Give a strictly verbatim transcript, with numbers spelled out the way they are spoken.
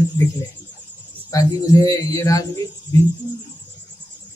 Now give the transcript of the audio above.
दिखले हैं। बाकी मुझे ये राजनीति बिल्कुल।